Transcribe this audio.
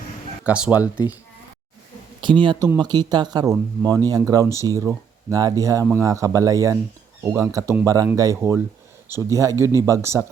Casualty. Kini atong makita karon mao ni ang ground zero. Naa diha ang mga kabalayan ug ang katong barangay hall. So diha gyud ni bagsak.